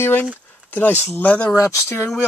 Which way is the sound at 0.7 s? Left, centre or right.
Left.